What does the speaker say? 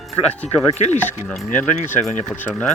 Plastikowe kieliszki, no mnie do niczego niepotrzebne.